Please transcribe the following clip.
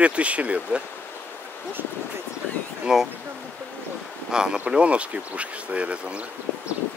2000 лет, да? Пушки вот эти. Ну. А, наполеоновские пушки стояли там, да?